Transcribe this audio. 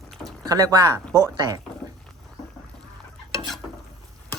เขาเรียกว่าโป๊ะแตก